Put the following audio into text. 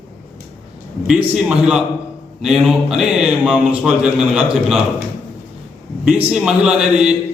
BC మహిళ నేను అని మా మున్సిపల్ చైర్మన్ గారు చెప్పినారు. బీసీ మహిళ అనేది